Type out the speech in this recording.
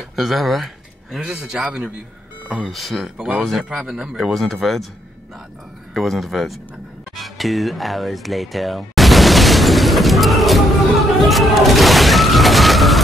Is that right? And it was just a job interview. Oh shit. But why was it a private number? It wasn't the feds? Nah, dog. It wasn't the feds. Nah. 2 hours later.